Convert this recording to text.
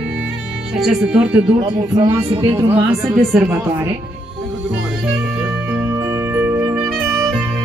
Și această tortă dulce frumoasă pentru masă de sărbătoare.